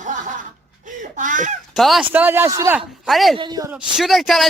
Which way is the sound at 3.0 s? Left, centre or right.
Centre.